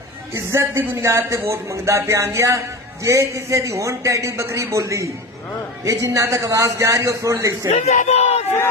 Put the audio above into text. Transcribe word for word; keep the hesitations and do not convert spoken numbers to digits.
इज्जत की बुनियाद ते वोट मंगदा पिया गया। जे किसी की हुण टैडी बकरी बोली, ये जिन्ना तक आवाज जा रही वो सुन ली।